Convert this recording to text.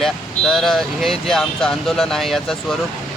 तर हे जे आमचं आंदोलन आहे याचं स्वरूप.